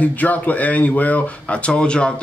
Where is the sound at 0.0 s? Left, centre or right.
Left.